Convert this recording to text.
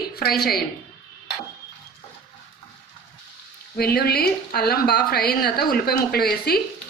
Fry చేయండి. వెల్లుల్లి అల్లం బాగా ఫ్రై అయిన తర్వాత ఉల్లిపాయ ముక్కలు వేసి.